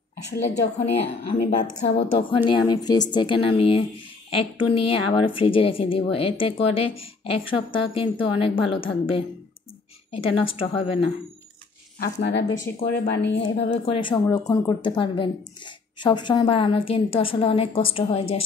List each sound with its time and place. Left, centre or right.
0.8 s speech: left
2.1 s speech: left
12.0 s speech: left
13.9 s speech: centre